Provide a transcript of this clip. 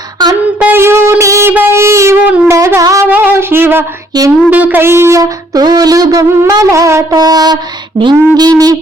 అంతయు నీవై ఉండగా ఓ శివ ఎందుకయ్యా తోలు బొమ్మలాట. నింగిని.